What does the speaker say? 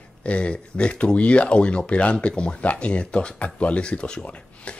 destruida o inoperante como está en estas actuales situaciones.